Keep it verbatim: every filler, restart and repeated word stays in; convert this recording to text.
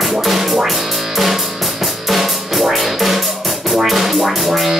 (no speech)